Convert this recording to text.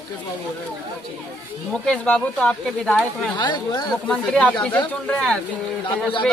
मुकेश बाबू तो आपके विधायक हैं, मुख्यमंत्री आप किसे चुन रहे हैं? तेजस्वी।